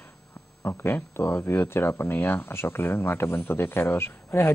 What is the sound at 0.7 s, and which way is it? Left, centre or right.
Speech, left.